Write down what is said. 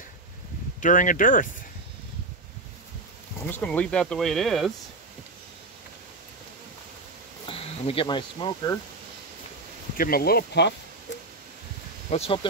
During a dearth. I'm just going to leave that the way it is. Let me get my smoker. Give them a little puff. Let's hope that